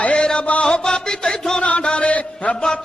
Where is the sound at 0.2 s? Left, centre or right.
Left.